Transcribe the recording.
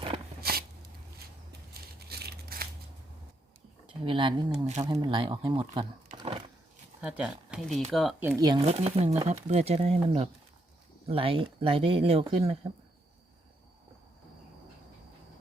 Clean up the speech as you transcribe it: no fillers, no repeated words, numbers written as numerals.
ใช้เวลานิดนึงนะครับ ให้มันไหลออกให้หมดก่อน ถ้าจะให้ดีก็เอียงๆรถนิดนึงนะครับ เพื่อจะได้ให้มันแบบ ไหลได้เร็วขึ้นนะครับ